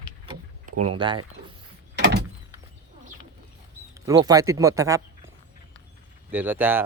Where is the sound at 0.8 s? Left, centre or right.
Centre.